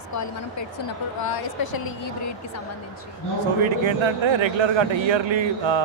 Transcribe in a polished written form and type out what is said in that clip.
చేసుకోవాలి మనం పెట్స్ ఉన్నప్పుడు, ఎస్పెషల్లీ ఈ బ్రీడ్కి సంబంధించి? సో వీటికి ఏంటంటే రెగ్యులర్గా అంటే ఇయర్లీ